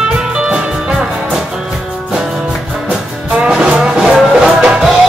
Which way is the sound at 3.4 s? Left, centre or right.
Right.